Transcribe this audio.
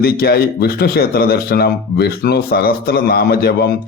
സിദ്ധിക്കായി വിഷ്ണു ക്ഷേത്ര ദർശനം, വിഷ്ണു സഹസ്രനാമജപം.